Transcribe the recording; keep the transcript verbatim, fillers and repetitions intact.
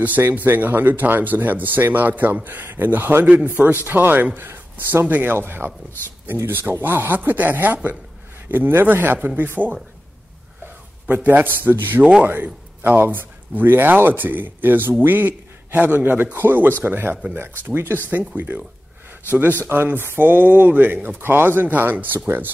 The same thing a hundred times and have the same outcome, and the hundred and first time, something else happens. And you just go, wow, how could that happen? It never happened before. But that's the joy of reality, is we haven't got a clue what's gonna happen next. We just think we do. So this unfolding of cause and consequence.